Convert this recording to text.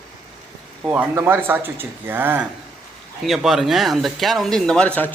ஓ, அந்த மாதிரி சாட்சி வச்சுருக்கியா? இங்கே பாருங்கள், அந்த கேனை வந்து இந்த மாதிரி சாட்சி.